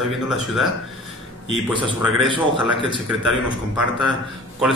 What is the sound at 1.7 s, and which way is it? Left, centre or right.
Speech, centre.